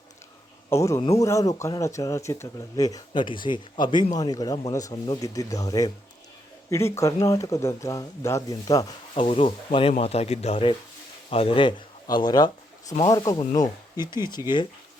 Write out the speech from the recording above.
ಅವರು ನೂರಾರು ಕನ್ನಡ ಚಲನಚಿತ್ರಗಳಲ್ಲಿ ನಟಿಸಿ ಅಭಿಮಾನಿಗಳ ಮನಸ್ಸನ್ನು ಗೆದ್ದಿದ್ದಾರೆ. ಇಡೀ ಕರ್ನಾಟಕದಾದ್ಯಂತ ಅವರು ಮನೆ ಮಾತಾಗಿದ್ದಾರೆ. ಆದರೆ ಅವರ ಸ್ಮಾರಕವನ್ನು ಇತ್ತೀಚೆಗೆ.